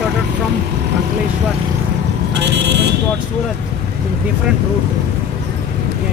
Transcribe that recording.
Started from Ankleshwar and going towards Surat in different route. Okay.